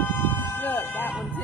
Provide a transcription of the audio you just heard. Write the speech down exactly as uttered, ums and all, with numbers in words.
Look, that one too.